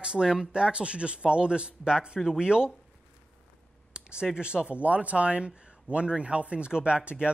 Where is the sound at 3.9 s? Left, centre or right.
Right.